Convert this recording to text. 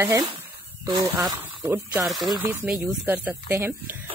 है तो आप वुड चारकोल भी इसमें यूज़ कर सकते हैं।